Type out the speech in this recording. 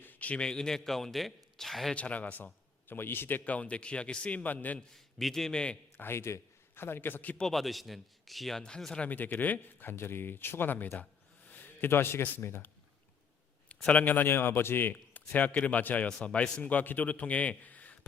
주님의 은혜 가운데 잘 자라가서 정말 이 시대 가운데 귀하게 쓰임받는 믿음의 아이들, 하나님께서 기뻐 받으시는 귀한 한 사람이 되기를 간절히 축원합니다. 기도하시겠습니다. 사랑하는 하나님 아버지, 새 학기를 맞이하여서 말씀과 기도를 통해